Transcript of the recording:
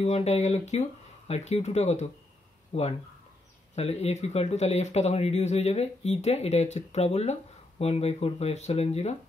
ওয়ানটা হয়ে গেল কিউ, আর কিউ টুটা কত? ওয়ান। তাহলে F equal to, তাহলে এফটা তখন রিডিউস হয়ে যাবে ইতে, এটা হচ্ছে প্রাবল্য 1/4 pi epsilon 0।